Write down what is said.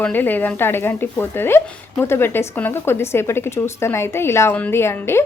లేదంటే అడగంటి పోతుంది. మూత పెట్టేసుకున్నాక కొద్దిసేపటికి చూస్తానైతే ఇలా ఉంది అండి.